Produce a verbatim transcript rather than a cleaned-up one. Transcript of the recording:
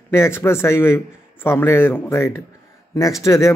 இல்லை X plus ஐஒய் ஃபார்மில் எழுதுகிறோம். ரைட்டு, நெக்ஸ்ட்டு அதே.